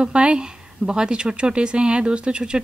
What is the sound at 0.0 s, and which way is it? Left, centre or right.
Speech, right.